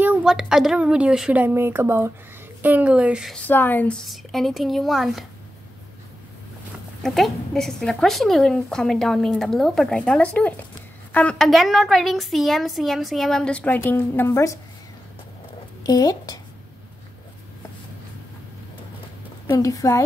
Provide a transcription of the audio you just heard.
What other video should I make about English, science, anything you want? Okay, this is the question. You can comment down me in the below, but right now let's do it. I'm again not writing CM, CM, CM. I'm just writing numbers. 8, 25.